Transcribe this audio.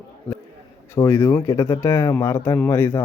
So இதுவும் கிட்டத்தட்ட marathon மாதிரி தான்.